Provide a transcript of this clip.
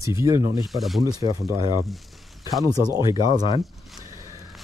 Zivilen und nicht bei der Bundeswehr. Von daher kann uns das auch egal sein.